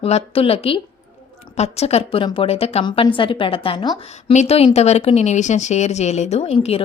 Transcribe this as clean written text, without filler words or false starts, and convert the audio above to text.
వత్తులకి పచ్చకర్పూరం పొడి అయితే కంపల్సరీ పెడతాను. మీతో ఇంతవరకు నేను ఈ విషయం షేర్ చేయలేదు. ఇంక.